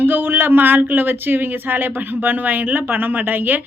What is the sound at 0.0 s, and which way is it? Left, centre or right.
Speech, right.